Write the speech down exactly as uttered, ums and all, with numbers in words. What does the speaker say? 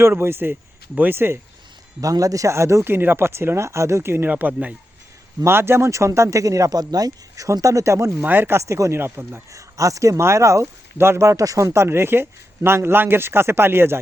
বইছে বইছে। বাংলাদেশে আদৌ কি নিরাপদ ছিল না, আদৌ কি নিরাপদ নাই। মা যেমন সন্তান থেকে নিরাপদ নয়, সন্তানও তেমন মায়ের কাছ থেকেও নিরাপদ নয়। আজকে মায়েরাও দশ বারোটা সন্তান রেখে লাঙ্গের কাছে পালিয়ে যায়।